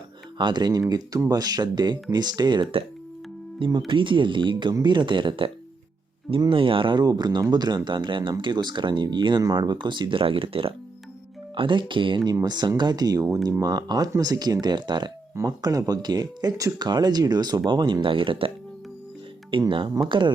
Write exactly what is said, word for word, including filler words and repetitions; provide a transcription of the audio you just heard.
ಆದರೆ ನಿಮಗೆ ತುಂಬ ಶ್ರದ್ಧೆ, ನಿಷ್ಠೆ ಇರುತ್ತೆ. ನಿಮ್ಮ ಪ್ರೀತಿಯಲ್ಲಿ ಗಂಭೀರತೆ ಇರುತ್ತೆ. ನಿಮ್ಮನ್ನ ಯಾರು ಒಬ್ಬರು ನಂಬಿದ್ರು ಅಂತ ಅಂದರೆ ನಂಬಿಕೆಗೋಸ್ಕರ ನೀವು ಏನನ್ನು ಮಾಡಬೇಕು ಸಿದ್ಧರಾಗಿರ್ತೀರ. ಅದಕ್ಕೆ ನಿಮ್ಮ ಸಂಗಾತಿಯು ನಿಮ್ಮ ಆತ್ಮಸಖಿಯಂತೆ ಇರ್ತಾರೆ. ಮಕ್ಕಳ ಬಗ್ಗೆ ಹೆಚ್ಚು ಕಾಳಜಿ ಇಡುವ ಸ್ವಭಾವ ನಿಮ್ಮದಾಗಿರುತ್ತೆ. ಇನ್ನು ಮಕರ.